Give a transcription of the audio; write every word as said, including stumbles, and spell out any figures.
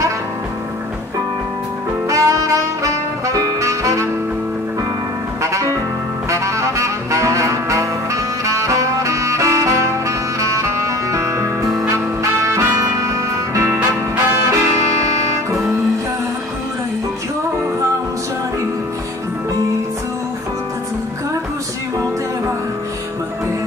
今夜暗い共犯者に秘密を二つ隠し持てば待て。